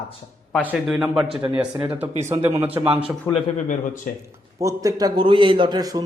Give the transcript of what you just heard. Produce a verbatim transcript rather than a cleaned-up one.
আচ্ছা, পাশে দুই নাম্বার যেটা নিয়ে আসছেন, এটা তো পিছন দিয়ে মনে হচ্ছে মাংস ফুলে ফেপে বের হচ্ছে। প্রত্যেকটা গরুই এই লটের।